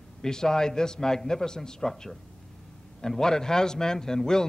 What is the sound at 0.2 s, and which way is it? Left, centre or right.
A man's voice, centre.